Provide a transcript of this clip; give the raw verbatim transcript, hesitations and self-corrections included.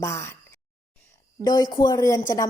บาท โดยครัวเรือนจะนำ